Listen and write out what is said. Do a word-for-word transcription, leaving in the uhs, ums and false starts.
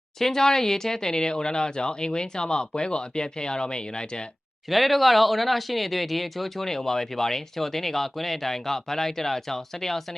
ချင်းကြားတဲ့ရေထဲတင်နေတဲ့အိုနာနာကြောင့်အိမ်ကွင်းချမှပွဲကိုအပြတ်ဖြတ်ရတော့မယ့် United United တို့ကတော့အိုနာနာရှိနေတဲ့ဒီအချိုးချိုးနေဦးမှာပဲဖြစ်ပါတယ်။တချို့အသင်းတွေကကွင်းလယ်တိုင်ကဘက်လိုက်တက်တာကြောင့်ဆယ့်တစ်ယောက်